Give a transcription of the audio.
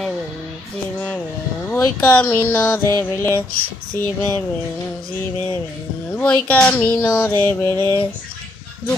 Ven, si me ven, voy camino de Belén. Si me ven, si me ven, voy camino de Belén.